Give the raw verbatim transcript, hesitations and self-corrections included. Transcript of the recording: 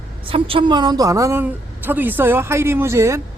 삼천만 원도 안 하는 차도 있어요. 하이리무진.